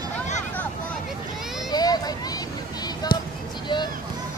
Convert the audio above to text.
Okay, Mikey, Beauty, come. Sedia.